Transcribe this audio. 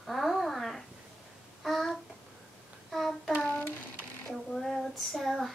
Are. Up above the world so